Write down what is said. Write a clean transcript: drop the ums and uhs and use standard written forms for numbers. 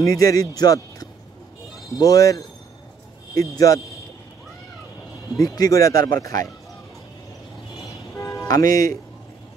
নিজের ইজ্জত, বউয়ের ইজ্জত বিক্রি করে তারপর খায়। আমি।